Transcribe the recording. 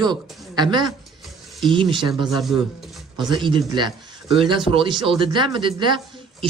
Yok. Ama iyiymiş yani pazar bu. Pazar iyi dediler. Öğleden sonra oldu. İşte oldu dediler mi dediler.